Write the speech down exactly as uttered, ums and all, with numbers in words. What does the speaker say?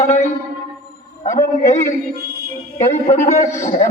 এবং এই এই পরিবেশ।